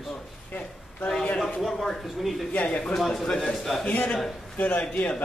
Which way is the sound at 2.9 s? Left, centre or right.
Centre.